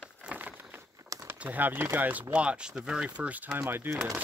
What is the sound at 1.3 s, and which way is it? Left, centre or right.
Speech, right.